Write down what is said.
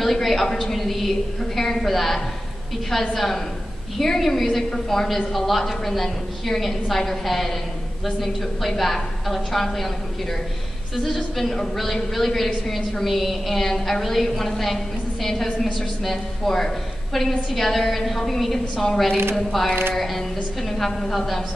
Really great opportunity preparing for that, because hearing your music performed is a lot different than hearing it inside your head and listening to it played back electronically on the computer. So this has just been a really, really great experience for me, and I really want to thank Mrs. Santos and Mr. Smith for putting this together and helping me get the song ready for the choir, and this couldn't have happened without them. So.